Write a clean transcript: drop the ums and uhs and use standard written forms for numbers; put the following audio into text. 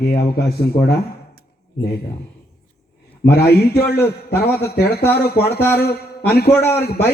ఏ అవకాశం కూడా లేదా. మరి ఆ ఇంటి వాళ్ళు తర్వాత తిడతారు, కొడతారు అని కూడా వారికి భయం.